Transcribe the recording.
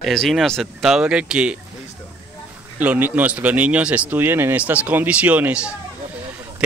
Es inaceptable que nuestros niños estudien en estas condiciones.